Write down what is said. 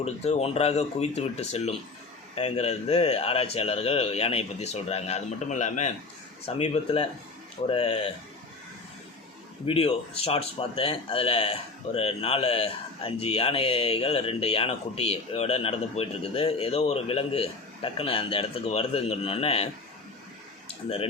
கொடுத்து ஒன்றாக குவித்து விட்டு செல்லும்ங்கிறது ஆராய்ச்சியாளர்கள் யானையை பற்றி சொல்கிறாங்க. அது மட்டும் இல்லாமல் சமீபத்தில் ஒரு வீடியோ ஷார்ட்ஸ் பார்த்தேன். அதில் ஒரு 4-5 யானைகள் 2 யானை குட்டியோட நடந்து போயிட்டுருக்குது. ஏதோ ஒரு விலங்கு டக்குன்னு அந்த இடத்துக்கு வருதுங்கிறனோடனே அந்த